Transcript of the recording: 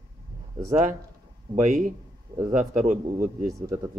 За бои, за второй, вот здесь вот этот.